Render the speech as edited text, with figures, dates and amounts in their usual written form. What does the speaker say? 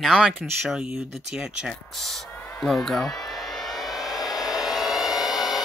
Now I can show you the THX logo.